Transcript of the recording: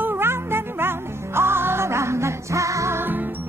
Round and round, all around the town.